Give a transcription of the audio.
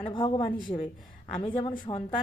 মানে ভগবান হিসেবে। আমি যেমন সন্তান।